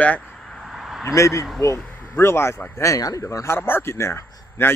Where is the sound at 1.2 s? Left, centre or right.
Left.